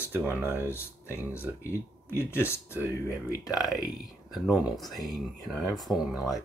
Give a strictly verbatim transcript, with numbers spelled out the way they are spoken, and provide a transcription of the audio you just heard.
Doing those things that you, you just do every day, the normal thing, you know, formulate.